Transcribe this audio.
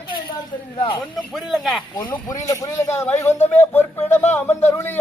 என்னன்னு தெரிஞ்சுதா? ஒண்ணும் புரியலங்க. ஒண்ணும் புரியல, புரியலங்க. வைகுந்தமே பொறுப்பிடமா அமர்ந்தருளி.